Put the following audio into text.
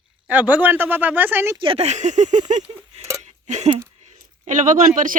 ભગવાન તો બાપા બસ નહીં કહેતા, એટલે ભગવાન પર.